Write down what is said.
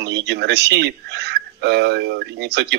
Единой России. Инициатива.